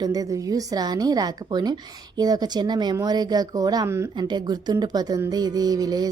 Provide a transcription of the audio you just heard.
ఇది వ్యూస్ రాని రాకపోని ఇది ఒక చిన్న మెమొరీగా కూడా అంటే గుర్తుండిపోతుంది. ఇది విలేజ్.